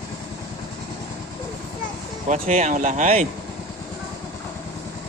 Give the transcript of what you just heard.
पछि आउला है।